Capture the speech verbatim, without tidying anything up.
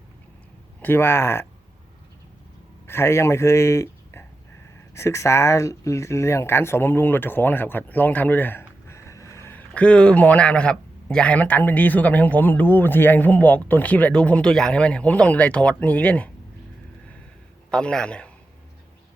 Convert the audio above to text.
ที่ว่า ใครยังไม่เคย ศึกษาเรื่องการสอบบำรุงรถเจ้าของนะครับลองทำดูเลย คือหมอน้ำนะครับ อย่าให้มันตันเป็นดีสู้กับของผมดูบางทีอย่างผมบอกต้นคลิปเลยดูผมตัวอย่างใช่ไหมเนี่ยผมต้องได้ถอดนี่อีกด้วยนี่ ปั๊มน้ำเนี่ย